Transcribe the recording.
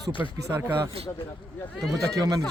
Słupek Pisarka. To był taki moment,